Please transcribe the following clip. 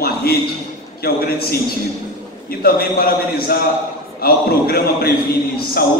Uma rede, que é o grande sentido. E também parabenizar ao programa Previne Saúde.